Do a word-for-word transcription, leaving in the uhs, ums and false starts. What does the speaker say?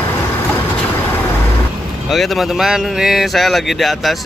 Oke teman-teman, ini saya lagi di atas.